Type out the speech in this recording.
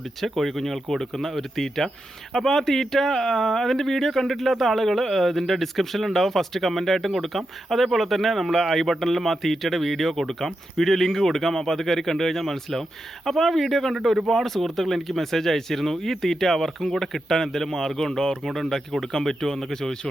പൊടിച്ച് കോഴിക്കുഞ്ഞുങ്ങൾക്ക് കൊടുക്കുന്ന ഒരു തീറ്റ. അപ്പോൾ ആ തീറ്റ അതിന്റെ വീഡിയോ കണ്ടിട്ടില്ലാത്ത ആളുകൾ ഇതിന്റെ ഡിസ്ക്രിപ്ഷനിലുണ്ടാവും, ഫസ്റ്റ് കമൻറ്റായിട്ടും കൊടുക്കാം. അതേപോലെ തന്നെ നമ്മൾ ഐ ബട്ടണിലും ആ തീറ്റയുടെ വീഡിയോ കൊടുക്കാം, വീഡിയോ ലിങ്ക് കൊടുക്കാം. അപ്പോൾ അത് കയറി കണ്ടു കഴിഞ്ഞാൽ മനസ്സിലാവും. അപ്പോൾ ആ വീഡിയോ കണ്ടിട്ട് ഒരുപാട് സുഹൃത്തുക്കൾ എനിക്ക് മെസ്സേജ് അയച്ചിരുന്നു, ഈ തീറ്റ അവർക്കും കൂടെ കിട്ടാൻ എന്തെങ്കിലും മാർഗ്ഗമുണ്ടോ, അവർക്കും കൂടെ ഉണ്ടാക്കി കൊടുക്കാൻ പറ്റുമോ എന്നൊക്കെ ചോദിച്ചു.